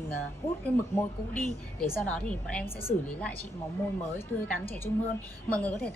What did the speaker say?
Hút cái mực môi cũ đi để sau đó thì bọn em sẽ xử lý lại chị màu môi mới tươi tắn trẻ trung hơn. Mọi người có thể.